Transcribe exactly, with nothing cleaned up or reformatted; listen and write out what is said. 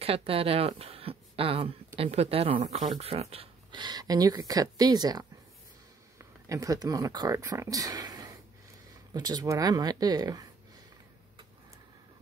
Cut that out um, and put that on a card front. And you could cut these out and put them on a card front, which is what I might do.